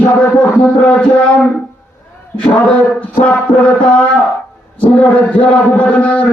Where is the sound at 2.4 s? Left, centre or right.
Left.